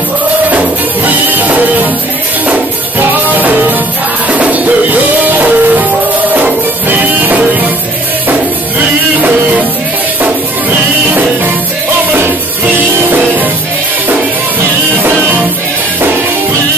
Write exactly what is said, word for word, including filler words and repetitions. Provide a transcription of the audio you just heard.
Lead me, guide me, the Lord. Lead me, lead me, lead me, harmony, lead me, lead me, lead.